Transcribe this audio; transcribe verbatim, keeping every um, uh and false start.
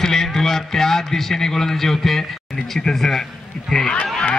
लेंथवर त्या दिशेने गोलंदाजी होते. निश्चितच इथे.